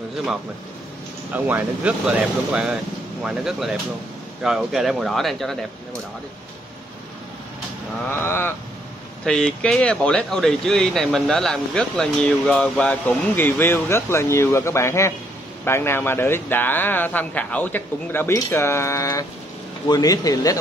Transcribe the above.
Số 1 này. Ở ngoài nó rất là đẹp luôn các bạn ơi. Ngoài nó rất là đẹp luôn. Rồi ok, để màu đỏ đây cho nó đẹp, để màu đỏ đi. Đó. Thì cái bộ led Audi chữ Y này mình đã làm rất là nhiều rồi và cũng review rất là nhiều rồi các bạn ha. Bạn nào mà đã tham khảo chắc cũng đã biết quên thì led.